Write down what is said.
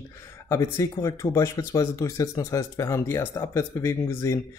ABC-Korrektur beispielsweise durchsetzen. Das heißt, wir haben die erste Abwärtsbewegung gesehen.